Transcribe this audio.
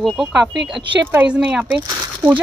लोगों को काफ़ी अच्छे प्राइस में यहाँ पे पूजा।